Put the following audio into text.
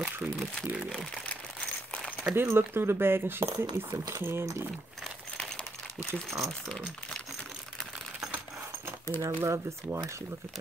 Tree material. I did look through the bag and she sent me some candy, which is awesome. And I love this washi. Look at